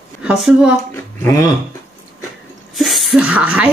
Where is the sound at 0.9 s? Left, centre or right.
Centre.